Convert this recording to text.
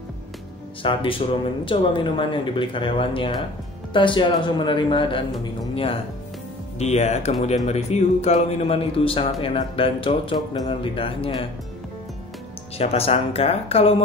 Saat disuruh mencoba minuman yang dibeli karyawannya, Tasya langsung menerima dan meminumnya. Dia kemudian mereview kalau minuman itu sangat enak dan cocok dengan lidahnya. Siapa sangka kalau